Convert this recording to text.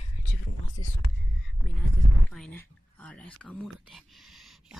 Ce frumoase sunt. Bine, astea sunt mai faine. Alea sunt cam urâte.